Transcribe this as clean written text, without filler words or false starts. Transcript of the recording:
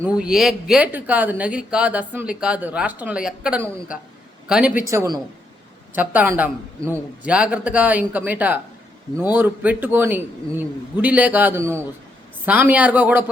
నువ్వు ఏ గేటు కాదు, నగిరి కాదు, అసెంబ్లీ కాదు, రాష్ట్రంలో ఎక్కడ నువ్వు ఇంకా కనిపించవు. నువ్వు చెప్తా ఉండాం, నువ్వు జాగ్రత్తగా ఇంకా మీట నోరు పెట్టుకొని నీ గుడిలే కాదు, నువ్వు సామియారుగా కూడా.